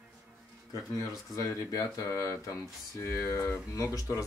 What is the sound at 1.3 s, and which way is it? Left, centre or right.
Speech, left.